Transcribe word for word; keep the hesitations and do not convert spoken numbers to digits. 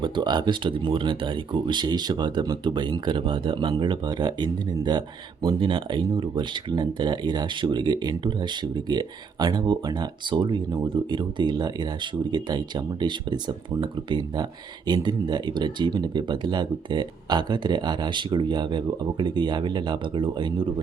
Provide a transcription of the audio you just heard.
ಇವತ್ತು ಆಗಸ್ಟ್ ಹದಿಮೂರನೇ ತಾರೀಕು ವಿಶೇಷವಾದ ಮತ್ತು ಭಯಂಕರವಾದ ಮಂಗಳವಾರ. ಇಂದಿನಿಂದ ಮುಂದಿನ ಐನೂರು ವರ್ಷಗಳ ನಂತರ ಈ ರಾಶಿಯವರಿಗೆ, ಎಂಟು ರಾಶಿಯವರಿಗೆ ಹಣವೋ ಹಣ, ಸೋಲು ಎನ್ನುವುದು ಇರುವುದೇ ಇಲ್ಲ. ಈ ರಾಶಿಯವರಿಗೆ ತಾಯಿ ಚಾಮುಂಡೇಶ್ವರಿ ಸಂಪೂರ್ಣ ಕೃಪೆಯಿಂದ ಇಂದಿನಿಂದ ಇವರ ಜೀವನವೇ ಬದಲಾಗುತ್ತೆ. ಹಾಗಾದರೆ ಆ ರಾಶಿಗಳು ಯಾವ್ಯಾವು, ಅವುಗಳಿಗೆ ಯಾವೆಲ್ಲ ಲಾಭಗಳು ಐನೂರು.